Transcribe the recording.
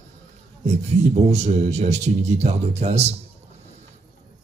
Et puis, bon, j'ai acheté une guitare d'occasion.